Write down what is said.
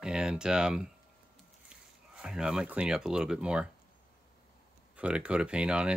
And I don't know, I might clean it up a little bit more. Put a coat of paint on it.